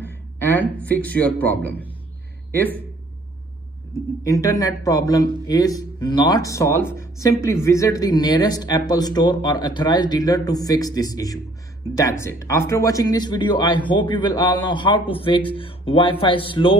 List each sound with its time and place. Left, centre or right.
0.0 s a man's voice: centre
4.2 s speech: centre